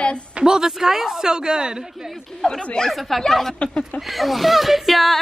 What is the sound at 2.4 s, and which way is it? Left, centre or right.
Speech, centre.